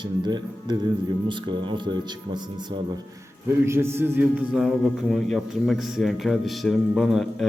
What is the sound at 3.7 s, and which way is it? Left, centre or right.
A man's voice, centre.